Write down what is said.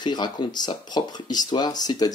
Raconte sa propre histoire, c'est-à-dire.